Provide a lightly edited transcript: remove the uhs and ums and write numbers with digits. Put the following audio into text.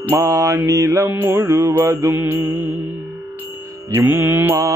மாநிலம் முழுவதும். இம்மா.